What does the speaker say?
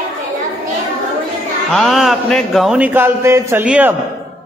हाँ, अपने घऊं निकालते। चलिए अब।